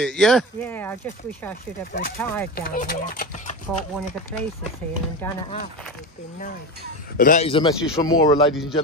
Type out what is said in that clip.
Yeah? Yeah, I just wish I should have retired down here, bought one of the places here and done it up. It'd been nice. And that is a message from Maura, ladies and gentlemen.